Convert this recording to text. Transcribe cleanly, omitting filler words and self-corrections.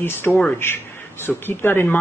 storage. So keep that in mind.